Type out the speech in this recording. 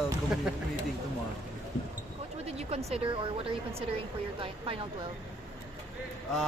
Meeting tomorrow. Coach, what did you consider or what are you considering for your final 12?